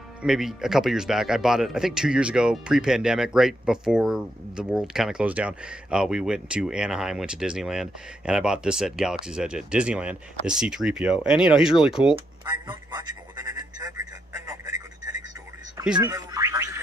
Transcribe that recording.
Maybe a couple years back. I bought it, I think 2 years ago, pre-pandemic, right before the world kind of closed down. We went to Anaheim, went to Disneyland, and I bought this at Galaxy's Edge at Disneyland, this C-3PO. And, you know, he's really cool. I'm not much more than an interpreter and not very good at telling stories. He's